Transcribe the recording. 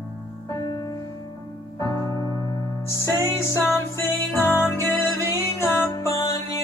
Say something, I'm giving up on you.